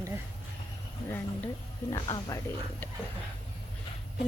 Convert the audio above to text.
രണ്ട്, പിന്നെ അവിടെയുണ്ട്. പിന്നെ.